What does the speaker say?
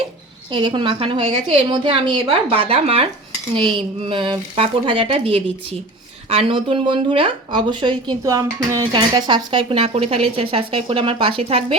এই দেখুন মাখানো হয়ে গেছে। এর মধ্যে আমি এবার বাদাম আর এই পাঁপড় ভাজাটা দিয়ে দিচ্ছি। আর নতুন বন্ধুরা অবশ্যই কিন্তু চ্যানেলটা সাবস্ক্রাইব না করে থাকলে সাবস্ক্রাইব করে আমার পাশে থাকবে।